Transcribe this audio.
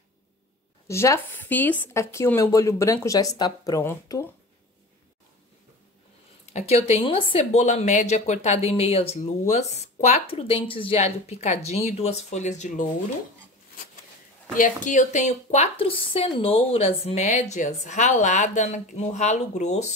Já fiz aqui o meu molho branco, já está pronto. Aqui eu tenho uma cebola média cortada em meias luas, 4 dentes de alho picadinho e 2 folhas de louro. E aqui eu tenho 4 cenouras médias raladas no ralo grosso.